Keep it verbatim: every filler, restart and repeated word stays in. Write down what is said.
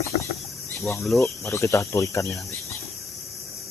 Buang dulu, baru kita atur ikannya nanti.